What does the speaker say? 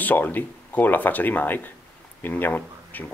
Soldi con la faccia di Mike, quindi andiamo.